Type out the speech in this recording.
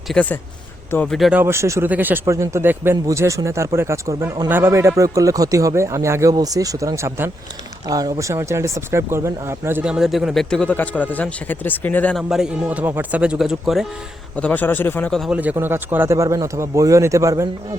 ঠিক আছে? তো ভিডিওটা অবশ্যই শুরু থেকে শেষ পর্যন্ত দেখবেন, বুঝে শুনে তারপরে কাজ করবেন। অন্যায়ভাবে এটা প্রয়োগ করলে ক্ষতি হবে, আমি আগেও বলছি, সুতরাং সাবধান। আর অবশ্যই আমার চ্যানেলটি সাবস্ক্রাইব করবেন। আর আপনারা যদি আমাদের দিয়ে কোনো ব্যক্তিগত কাজ করাতে চান, সেক্ষেত্রে স্ক্রিনে দেওয়া নাম্বারে ইমো অথবা হোয়াটসঅ্যাপে যোগাযোগ করে অথবা সরাসরি ফোনে কথা বলে যে কোনো কাজ করাতে পারবেন, অথবা বইও নিতে পারবেন।